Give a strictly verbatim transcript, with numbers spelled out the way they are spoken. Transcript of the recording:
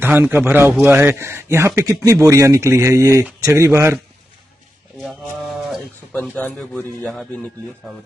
धान का भरा हुआ है। यहाँ पे कितनी बोरियां निकली है ये झगरी बाहर? यहाँ एक सौ पंचानवे बोरी यहाँ भी निकली है।